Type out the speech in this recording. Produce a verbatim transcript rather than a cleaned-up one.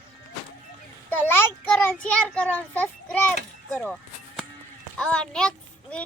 તો લાઈક કરો, શેર કરો, સબસ્ક્રાઇબ કરો. આવા નેક્સ્ટ.